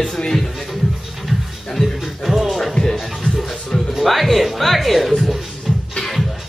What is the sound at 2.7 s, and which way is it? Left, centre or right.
Music, centre.